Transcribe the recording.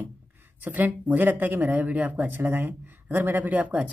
So friend, मुझे लगता है कि मेरा ये वीडियो आपको अच्छा लगा है। अगर मेरा वीडियो आपको अच्छा